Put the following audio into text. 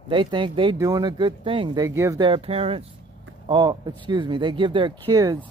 They think they're doing a good thing. They give their parents, oh, excuse me, they give their kids.